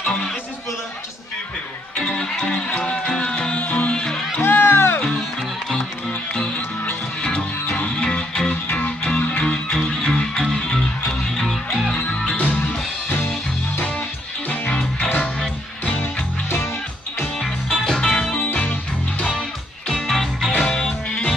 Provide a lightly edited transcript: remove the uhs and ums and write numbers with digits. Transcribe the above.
This is for just a few people.